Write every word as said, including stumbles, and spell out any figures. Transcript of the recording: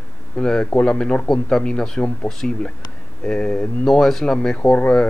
eh, con la menor contaminación posible. Eh, no es la mejor.